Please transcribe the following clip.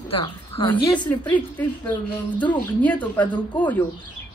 Да, но если вдруг нету под рукою.